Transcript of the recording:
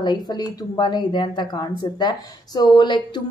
ಲೈಫಲ್ಲಿ ತುಂಬಾನೇ ಇದೆ ಅಂತ ಕಾಣಿಸುತ್ತೆ. ಸೊ ಲೈಕ್ ತುಂಬ.